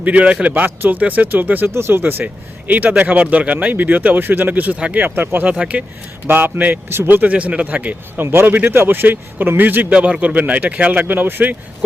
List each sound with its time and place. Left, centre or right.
0.0 s speech: right
1.7 s speech: right
5.0 s speech: right
5.5 s speech: right
6.2 s speech: right
6.8 s speech: right
7.2 s speech: right
8.2 s speech: right